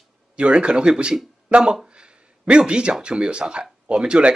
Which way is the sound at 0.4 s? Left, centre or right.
Right.